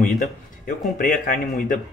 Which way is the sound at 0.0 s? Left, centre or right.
Left.